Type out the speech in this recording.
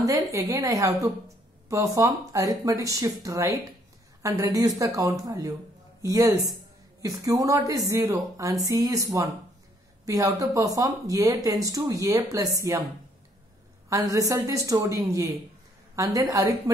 And then again I have to perform arithmetic shift right and reduce the count value. Else, if Q0 is 0 and C is 1, we have to perform A tends to A plus M and result is stored in A. And then arithmetic